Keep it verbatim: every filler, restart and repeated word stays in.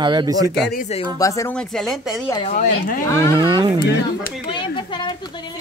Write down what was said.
A ver, visita. ¿Por qué dice? Digo, va a ser un excelente día, ya va a ver. Uh-huh. Voy a empezar a ver tutoriales.